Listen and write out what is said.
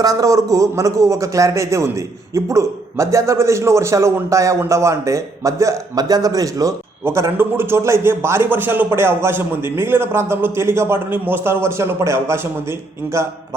ఉత్తరాంధ్ర వరకు మనకు ఒక క్లారిటీ అయితే ఉంది. ఇప్పుడు మధ్య ఆంధ్రప్రదేశ్లో వర్షాలు ఉంటాయా ఉండవా అంటే మధ్య ఆంధ్రప్రదేశ్లో ఒక 2-3 చోట్ల అయితే భారీ వర్షాలు పడే అవకాశం ఉంది. మిగిలిన ప్రాంతంలో తేలికపాటి నుండి మోస్తారు వర్షాలు పడే అవకాశం ఉంది. ఇంకా